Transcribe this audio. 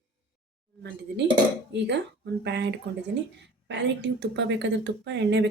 ಬಂದಿದ್ದೀನಿ. ಈಗ ಒಂದು ಪ್ಯಾನ್ ಇಟ್ಕೊಂಡಿದ್ದೀನಿ. ಪ್ಯಾನಿಗೆ ನೀವು ತುಪ್ಪ ಬೇಕಾದರೆ ತುಪ್ಪ, ಎಣ್ಣೆ.